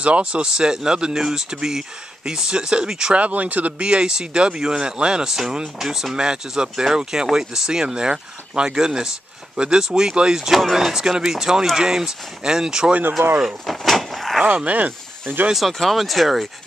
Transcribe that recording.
Also set in other news to be, he's set to be traveling to the BACW in Atlanta soon, do some matches up there. We can't wait to see him there. My goodness. But this week, ladies and gentlemen, it's going to be Tony James and Troy Navarro. Oh, man. Enjoying some commentary.